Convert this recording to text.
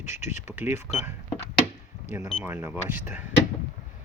Чуть-чуть шпаклівка. Ні, нормально, бачите.